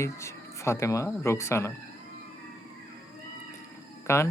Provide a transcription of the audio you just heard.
Fatema Roksana. Cannes.